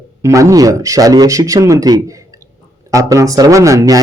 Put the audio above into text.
माननीय शालेय शिक्षण मंत्री आपणा सर्वांना न्याय.